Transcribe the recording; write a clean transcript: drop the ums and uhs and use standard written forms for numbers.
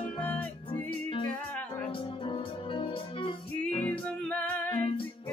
Mighty God. He's a mighty.